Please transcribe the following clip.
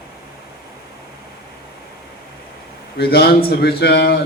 विधानसभेच्या.